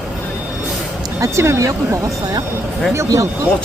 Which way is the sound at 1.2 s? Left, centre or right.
Right.